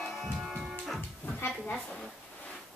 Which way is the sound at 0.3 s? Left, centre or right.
Centre.